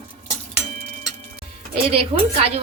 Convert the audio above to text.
এই যে দেখুন কাজু।